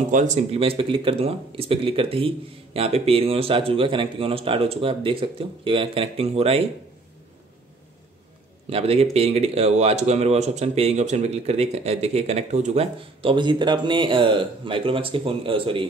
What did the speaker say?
Call. Simply मैं इस पर क्लिक कर दूंगा। इस पर क्लिक करते ही यहाँ पे पेयरिंग होना स्टार्ट हो चुका है, कनेक्टिंग होना स्टार्ट हो चुका है। आप देख सकते हो कि कनेक्टिंग हो रहा है। यहाँ पे देखिए पेयरिंग वो आ चुका है मेरे पास option, pairing option पे क्लिक कर देखिए कनेक्ट हो चुका है। तो अब इसी तरह अपने माइक्रोमैक्स के फोन सॉरी।